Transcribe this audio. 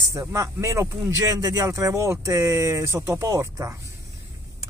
Ma meno pungente di altre volte sotto porta.